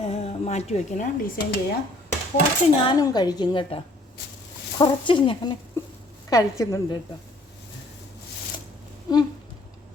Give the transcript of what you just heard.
മാറ്റി വയ്ക്കണം, ഡിസൈൻ ചെയ്യാം. കുറച്ച് ഞാനും കഴിക്കും കേട്ടോ, കുറച്ച് ഞാൻ കഴിക്കുന്നുണ്ട് കേട്ടോ.